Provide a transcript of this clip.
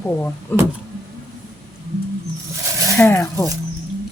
4 5 6